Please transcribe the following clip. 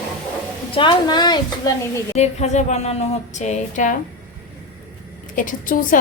চাল নাই, চুলা নিভে গেছে। খাজা বানানো হচ্ছে। এটা এটা চুষা।